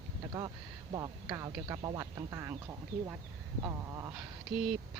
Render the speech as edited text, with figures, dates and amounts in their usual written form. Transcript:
แล้วก็บอกกล่าวเกี่ยวกับประวัติต่างๆ ของที่วัด ที่